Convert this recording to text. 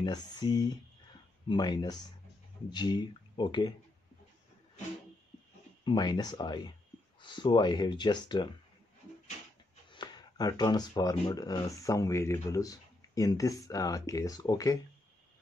C minus G, okay, minus I. So I have just transformed some variables in this case, okay.